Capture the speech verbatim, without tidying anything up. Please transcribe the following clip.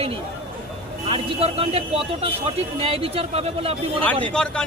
আরজিকর কাণ্ডে কতটা সঠিক ন্যায় বিচার পাবে বলে আপনি মনে করেন? আরজিকর।